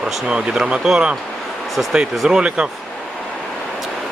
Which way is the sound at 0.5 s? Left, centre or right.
Centre.